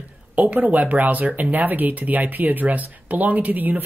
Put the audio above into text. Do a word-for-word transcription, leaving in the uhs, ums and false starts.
Open a web browser and navigate to the I P address belonging to the Unified.